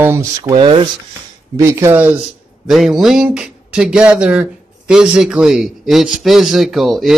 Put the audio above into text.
Squares because they link together physically. It's physical.